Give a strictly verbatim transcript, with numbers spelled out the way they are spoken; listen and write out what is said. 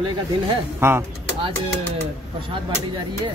का दिन है। हाँ, आज प्रसाद बांटी जा रही है।